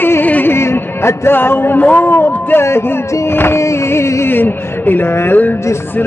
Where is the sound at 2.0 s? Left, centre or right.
Left.